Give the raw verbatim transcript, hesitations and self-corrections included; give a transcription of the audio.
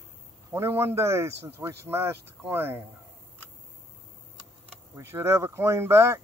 twenty-one days since we smashed the queen. We should have a queen back.